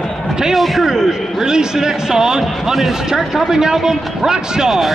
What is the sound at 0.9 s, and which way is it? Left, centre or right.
A man's voice, right.